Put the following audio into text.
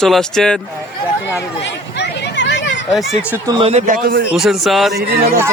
চলে আসছেন। হোসেন স্যার।